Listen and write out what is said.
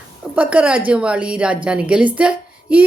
పక్క రాజ్యం వాళ్ళు ఈ రాజ్యాన్ని గెలిస్తే ఈ